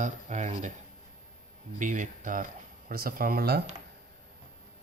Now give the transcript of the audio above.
And B vector. What is the formula?